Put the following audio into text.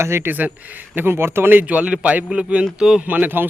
Station. দেখুন বর্তমানে এই জলের পাইপগুলো পর্যন্ত মানে ধ্বংস।